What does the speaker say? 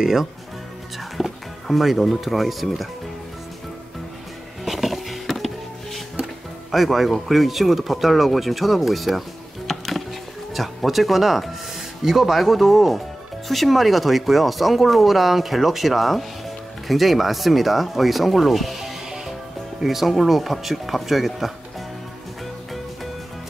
예요. 자, 한 마리 넣어놓도록 하겠습니다. 아이고 아이고. 그리고 이 친구도 밥 달라고 지금 쳐다보고 있어요. 자, 어쨌거나 이거 말고도 수십 마리가 더 있고요. 선글로우랑 갤럭시랑 굉장히 많습니다. 이 선글로우, 여기 선글로우 밥 줘야겠다.